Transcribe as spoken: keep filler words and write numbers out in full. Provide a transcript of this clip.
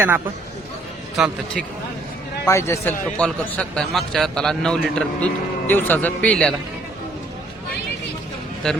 ना आपण चालतं, ठीक. पाहिजे असेल तर कॉल करू शकताय. मागच्या हाताला नऊ लिटर दूध दिवसाचं पिल्याला. तर.